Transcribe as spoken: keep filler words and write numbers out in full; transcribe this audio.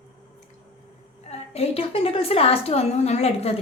Eight of Pentacles last വന്നു നമ്മൾ എടുത്തതിൽ.